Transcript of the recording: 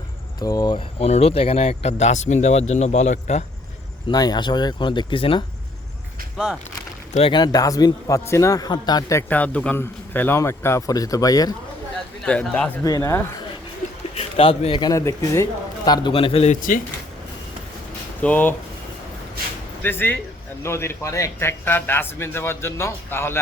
তো অনুরোধ, এখানে একটা ডাস্টবিন দেওয়ার জন্য ভালো একটা নাই, আশেপাশে কোনো দেখতেছি না। তো এখানে ডাস্টবিন পাচ্ছি না, হাঁটতে হাঁটতে একটা দোকান পেলাম একটা পরিচিত ভাইয়ের ডাস্টবিন। হ্যাঁ, ডাস্টবিন এখানে দেখতেছি, তার দোকানে ফেলে দিচ্ছি। তো দেখতেছি নদীর পাড়ে একটা একটা ডাস্টবিন দেওয়ার জন্য, তাহলে।